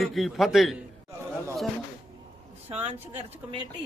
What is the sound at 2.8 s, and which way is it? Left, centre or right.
Speech, right.